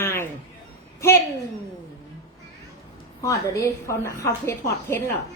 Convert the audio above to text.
9 10 ฮอดแล้วเด้ เขาเฮ็ดฮอด 10 แล้ว